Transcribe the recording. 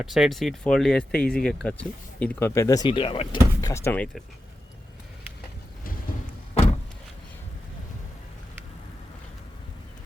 అటు side seat fold చేస్తే ఈజీగా ఎక్కచ్చు. ఇది పెద్ద సీట్ కాబట్టి కష్టం అవుతుంది.